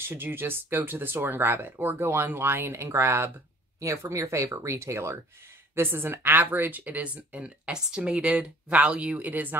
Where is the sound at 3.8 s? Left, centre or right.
Right.